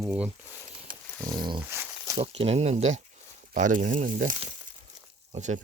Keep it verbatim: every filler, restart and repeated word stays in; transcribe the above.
부분 어, 썩긴 했는데, 마르긴 했는데 어차피.